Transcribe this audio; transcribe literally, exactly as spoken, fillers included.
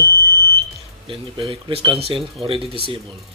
Then if I press cancel, already disabled.